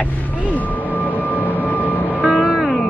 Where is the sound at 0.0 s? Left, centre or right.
Left.